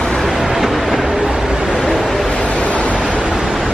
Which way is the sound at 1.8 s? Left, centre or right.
Centre.